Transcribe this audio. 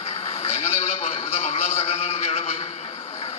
എങ്ങനെ ഇവിടെ പോയി? ഇവിടുത്തെ മഹിളാ സംഘടനകളൊക്കെ എവിടെ പോയി?